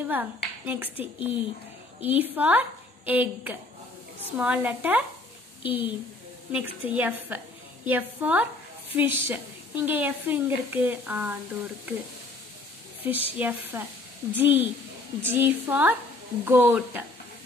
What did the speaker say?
Next E. E for egg. Small letter E. Next F. F for fish. இங்கே F இங்கே இருக்கு, ஆ இருக்கு fish F. G. G for goat.